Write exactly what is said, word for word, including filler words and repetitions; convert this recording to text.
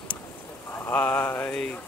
I